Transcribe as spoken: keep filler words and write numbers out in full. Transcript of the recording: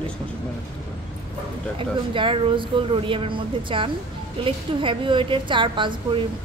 একদম যারা rose gold রোডিয়ামের মধ্যে চান, এগুলো একটু হেভি ওয়েটের, চার পাঁচ ভরি।